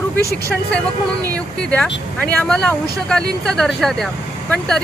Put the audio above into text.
शिक्षण सेवक म्हणून नियुक्ती द्या आणि आम्हाला अंशकालीनचा दर्जा द्या. पण तरी.